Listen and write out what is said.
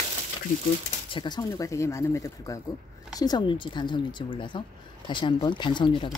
그리고 제가 석류가 되게 많음에도 불구하고 신석류인지 단석류인지 몰라서 다시 한번 단석류라고.